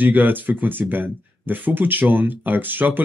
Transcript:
GHz frequency band. The throughput shown are extrapolated.